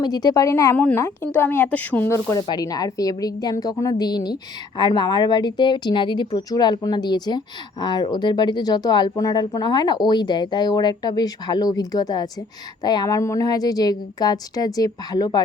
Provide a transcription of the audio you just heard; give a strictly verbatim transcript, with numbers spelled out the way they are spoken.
আমি দিতে পারি না এমন না, কিন্তু আমি এত সুন্দর করে পারি না। আর ফেব্রিক দিয়ে আমি কখনো দিইনি। আর মামার বাড়িতে টিনা দিদি প্রচুর আলপনা দিয়েছে, আর ওদের বাড়িতে যত আলপনা টালপনা হয় না ওই দেয়, তাই ওর একটা বেশ ভালো অভিজ্ঞতা আছে। তাই আমার মনে হয় যে যে কাজটা যে ভালো পারে।